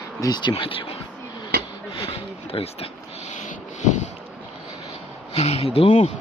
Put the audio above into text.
200 метрів. 300. Йду.